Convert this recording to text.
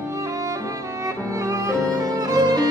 (no speech)